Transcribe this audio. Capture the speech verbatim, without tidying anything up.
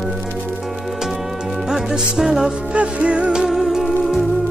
But the smell of perfume.